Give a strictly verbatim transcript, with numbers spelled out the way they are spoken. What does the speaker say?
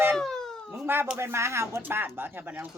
มึงมาบ่เป็นหมาเห่าบดบ้านบ่แถวบ้านน้อง